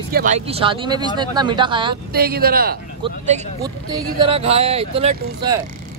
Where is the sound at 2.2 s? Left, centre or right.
Right.